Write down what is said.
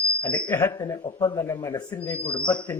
അനുഗ്രഹത്തിന് ഒപ്പം തന്നെ മനസ്സിന്റെയും കുടുംബത്തിന്റെ.